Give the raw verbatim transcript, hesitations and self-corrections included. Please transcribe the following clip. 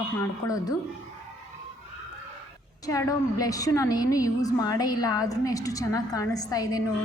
ಮಾಡ್ಕೊಳ್ಳೋದು. ಶ್ಯಾಡೋ, ಬ್ಲಷು ನಾನೇನು ಯೂಸ್ ಮಾಡೇ ಇಲ್ಲ, ಆದ್ರೂ ಎಷ್ಟು ಚೆನ್ನಾಗಿ ಕಾಣಿಸ್ತಾ ಇದೆ. ನೋಡಿ.